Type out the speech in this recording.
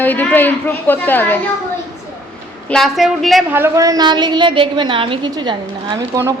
ওই দুটো ইমপ্রুভ করতে হবে। ক্লাসে উঠলে ভালো করে না লিখলে দেখবে না, আমি কিছু জানি না, আমি কোনো।